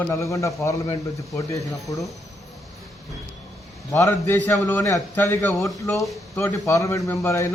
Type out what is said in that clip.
Nalgonda parliament నుంచి పోటీ చేసినప్పుడు భారతదేశంలోనే అత్యధిక ఓట్లు తోటి పార్లమెంట్ మెంబర్ అయిన.